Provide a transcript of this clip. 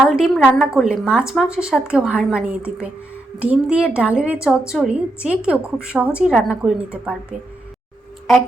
ডাল ডিম রান্না করলে মাছ মাংসের স্বাদকেও হার মানিয়ে দিবে। ডিম দিয়ে ডালের এই চচ্চড়ি যে কেউ খুব সহজেই রান্না করে নিতে পারবে। এক